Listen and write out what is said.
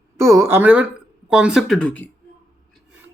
তো আমরা এবার কনসেপ্টে ঢুকি।